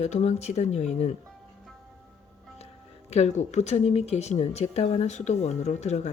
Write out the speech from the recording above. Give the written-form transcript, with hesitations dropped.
도망치던 여인은 결국 부처님이 계시는 제따와나 수도원으로 들어갔다.